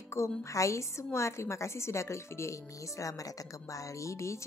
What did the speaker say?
Hai semua, terima kasih sudah klik video ini. Selamat datang kembali di